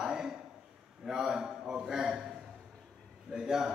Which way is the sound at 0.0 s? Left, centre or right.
Centre.